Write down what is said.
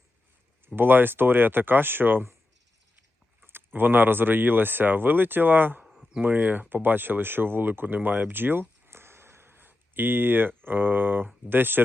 Була історія така, що вона розроїлася, вилетіла. Ми побачили, що в вулику немає бджіл. І десь